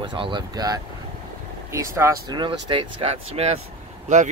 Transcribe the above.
With all I've got. East Austin Real Estate, Scott Smith. Love you.